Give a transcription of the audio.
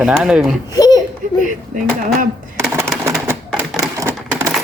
นะหนึ่ง หนึ่งสองสาม